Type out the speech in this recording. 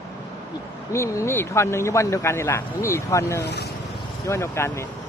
มีอีกท่อนหนึ่งอยู่บ้านเดียวกันนี่แหละมีอีกท่อนหนึ่ง อยู่บ้านเดียวกันนี่